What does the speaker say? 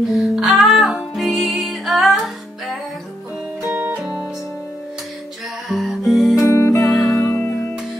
I'll be a bag of bones driving down the